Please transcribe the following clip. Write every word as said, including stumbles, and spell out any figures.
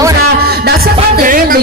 Đã xuất phát từ.